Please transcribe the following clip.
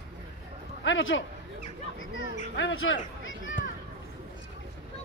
Ajmo, Džo! Ajmo, Džoja!